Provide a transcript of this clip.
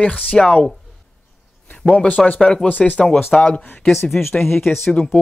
Comercial. Bom, pessoal, espero que vocês tenham gostado, que esse vídeo tenha enriquecido um pouco.